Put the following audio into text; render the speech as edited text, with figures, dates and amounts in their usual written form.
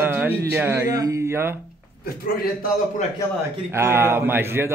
Olha aí, ó. Projetada por aquele canhão. A magia do